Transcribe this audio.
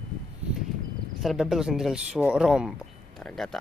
Sarebbe bello sentire il suo rombo, targata.